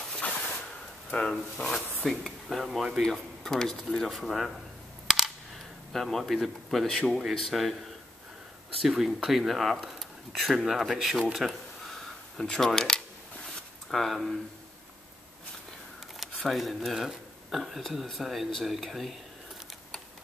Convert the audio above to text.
But I think that might be, I've prized the lid off of that. That might be where the short is, so we'll see if we can clean that up and trim that a bit shorter and try it. Failing that, I don't know if that end's okay.